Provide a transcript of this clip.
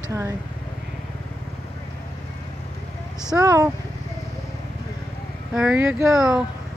Time. So, there you go.